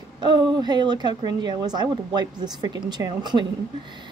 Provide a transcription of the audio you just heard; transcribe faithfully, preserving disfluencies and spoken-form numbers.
oh, hey, look how cringy I was, I would wipe this freaking channel clean.